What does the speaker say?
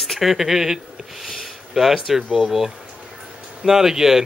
Bastard. Bastard Bobo. Not again.